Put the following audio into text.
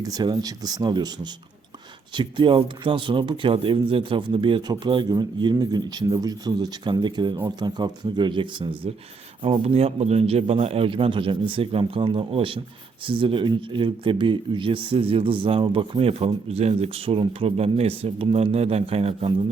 Bilgisayardan çıktısını alıyorsunuz. Çıktıyı aldıktan sonra bu kağıdı evinizin etrafında bir yere toprağa gömün. 20 gün içinde vücudunuzda çıkan lekelerin ortadan kalktığını göreceksinizdir. Ama bunu yapmadan önce bana Ercüment Hocam Instagram kanalından ulaşın. Sizlere öncelikle bir ücretsiz yıldızname bakımı yapalım. Üzerinizdeki sorun, problem neyse bunların nereden kaynaklandığını